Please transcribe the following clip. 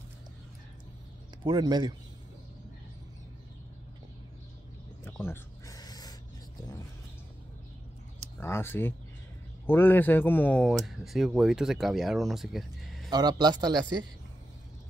Puro en medio. Ya con eso. Ah, sí. Júrale, se ve como, sí, huevitos de caviar o no sé qué. Ahora aplástale así.